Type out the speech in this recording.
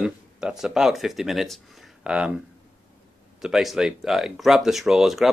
That's about 50 minutes. To basically grab the straws, grab